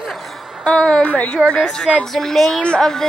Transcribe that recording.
Jordan said the name of the